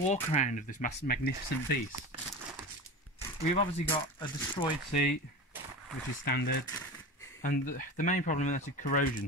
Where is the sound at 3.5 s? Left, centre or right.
Centre.